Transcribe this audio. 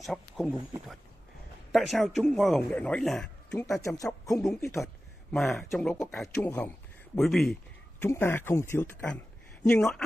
Sóc không đúng kỹ thuật. Tại sao chúng hoa hồng lại nói là chúng ta chăm sóc không đúng kỹ thuật mà trong đó có cả trúng hoa hồng? Bởi vì chúng ta không thiếu thức ăn, nhưng nó.